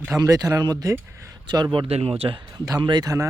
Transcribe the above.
ধামরাই থানার মধ্যে চরবড়দেল মৌজা, ধামরাই থানা।